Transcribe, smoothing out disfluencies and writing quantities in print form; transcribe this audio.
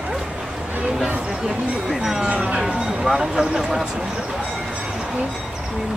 Waarom zou die als laatste doen?